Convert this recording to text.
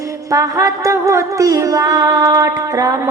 पाहत होती वाट. राम.